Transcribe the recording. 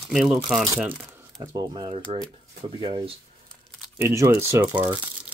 Made a little content. That's what matters, right? Hope you guys enjoy this so far.